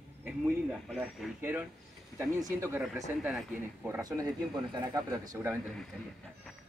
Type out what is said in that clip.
Es muy lindas las palabras que dijeron y también siento que representan a quienes por razones de tiempo no están acá, pero que seguramente les gustaría estar.